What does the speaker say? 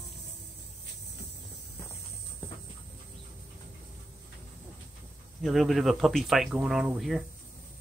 A little bit of a puppy fight going on over here.